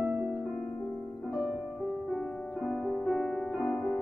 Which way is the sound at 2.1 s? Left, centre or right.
Centre.